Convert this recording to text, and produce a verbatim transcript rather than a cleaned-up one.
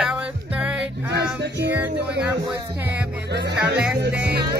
Our third um, year doing our boys camp, and this is our last day.